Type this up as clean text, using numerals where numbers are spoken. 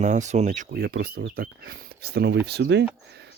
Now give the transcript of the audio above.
На сонечку. Я просто отак встановив сюди.